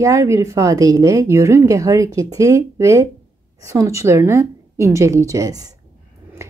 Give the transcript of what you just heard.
Diğer bir ifadeyle yörünge hareketi ve sonuçlarını inceleyeceğiz.